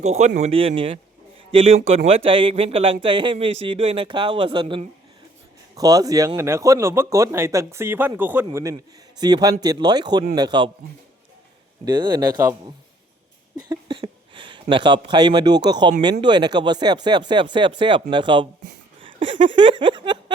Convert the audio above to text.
กว่าคนหุ่นดีอันนี้ อย่าลืมกดหัวใจเป็นกำลังใจให้แม่ชีด้วยนะคะ ว่าซั่น ขอเสียงนะ คนหลบมากดให้ตั้ง 4,000 กว่าคนหมุนนี่ 4,700 คนนะครับ เด้อนะครับ นะครับ ใครมาดูก็คอมเมนต์ด้วยนะครับ ว่าแซ่บแซ่บแซ่บแซ่บแซ่บนะครับ